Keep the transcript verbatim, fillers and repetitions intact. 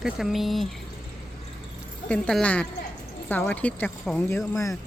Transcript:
ก็จะมี เป็นตลาด เสาร์อาทิตย์จะของเยอะมาก